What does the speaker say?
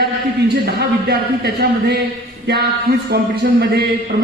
310 विद्यार्थी त्याच्यामध्ये त्या क्विज कॉम्पिटिशनमध्ये.